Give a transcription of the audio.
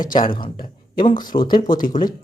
4 ঘন্টা এবং স্রোতের প্রতিকূলে।